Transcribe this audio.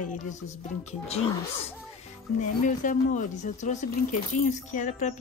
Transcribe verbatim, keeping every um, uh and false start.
Eles os brinquedinhos, né, meus amores? Eu trouxe brinquedinhos que era pra